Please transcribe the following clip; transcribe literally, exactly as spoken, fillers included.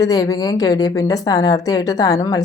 ദേവികയും K D എഫിന്റെ സ്ഥാനാർത്ഥിയായിട്ട് താനും.